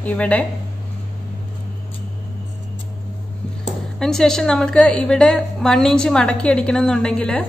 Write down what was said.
ഇവിടെ. അതിനുശേഷം നമുക്ക് ഇവിടെ 1 ഇഞ്ച് മടക്കി അടിക്കണമെന്നുണ്ടെങ്കിൽ